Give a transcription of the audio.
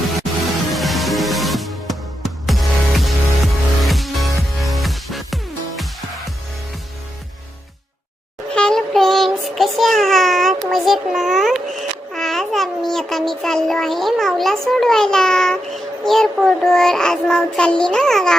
Hello friends, कसे आहात? मजेत ना? आज मी चाललो आहे माऊला सोडवायला एअरपोर्टवर. आज माऊ चालली ना.